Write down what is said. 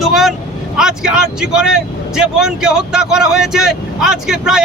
বন্ধুগণ, আজকে আরজি করে যে বোনকে হত্যা করা হয়েছে, আজকে প্রায়